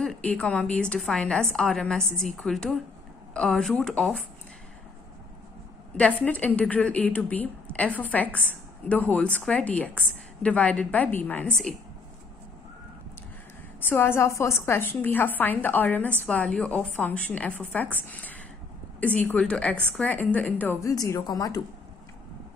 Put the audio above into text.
A comma b is defined as RMS is equal to root of definite integral a to b f of x the whole square dx divided by b minus a. So as our first question, we have find the RMS value of function f of x is equal to x square in the interval 0, 2.